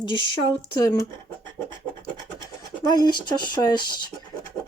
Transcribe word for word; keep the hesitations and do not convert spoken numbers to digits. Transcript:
Dziesiątym dwadzieścia sześć.